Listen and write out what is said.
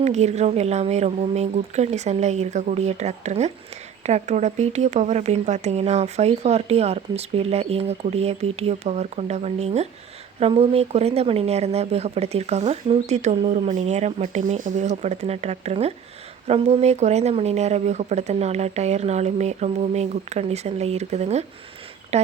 கீர் ground எல்லாமே ரொம்பவுமே good கண்டிஷனில் இருக்கக்கூடிய டிராக்டருங்க. டிராக்டரோட பிடிஓ பவர் அப்படின்னு பார்த்தீங்கன்னா 540 ஆர்பிஎம் ஸ்பீடில் இயங்கக்கூடிய பிடிஓ பவர் கொண்ட வண்டிங்க. ரொம்பவுமே குறைந்த மணி நேரம் தான் உபயோகப்படுத்தியிருக்காங்க. 190 மணி நேரம் மட்டுமே உபயோகப்படுத்தின டிராக்டருங்க. ரொம்பவுமே குறைந்த மணி நேரம் உபயோகப்படுத்தினால டயர்னாலுமே ரொம்பவுமே குட் கண்டிஷனில் இருக்குதுங்க.